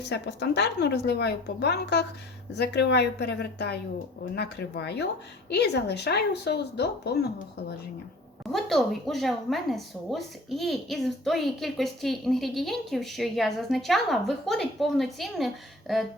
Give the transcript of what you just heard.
Все по стандартну, розливаю по банках, закриваю, перевертаю, накриваю і залишаю соус до повного охолодження. Готовий уже у мене соус, і із тої кількості інгредієнтів, що я зазначала, виходить повноцінний.